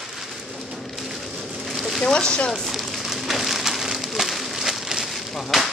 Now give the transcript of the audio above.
Eu tenho uma chance. Aham.